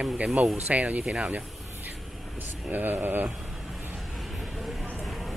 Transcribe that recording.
Cái màu xe nó như thế nào nhá.